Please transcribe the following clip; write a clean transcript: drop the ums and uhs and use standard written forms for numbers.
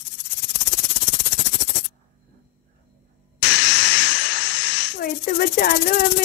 कोई तो बचा लो हमें।